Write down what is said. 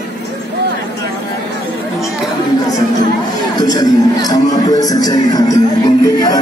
कुछ और नहीं कर सकते। तो चलिए हम आपको एक सच्चाई दिखाते हैं। उनके।